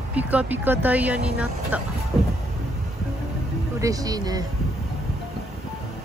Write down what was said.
ピカピカタイヤになった。嬉しいね。